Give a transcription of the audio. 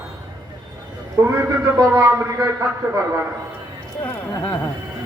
তুমি কিন্তু বাবা আমেরিকায় থাকতে পারবা না।